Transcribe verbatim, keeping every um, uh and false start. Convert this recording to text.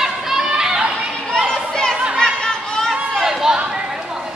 Good assist, Rebecca. Awesome.